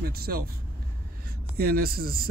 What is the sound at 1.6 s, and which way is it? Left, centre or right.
Speech, right.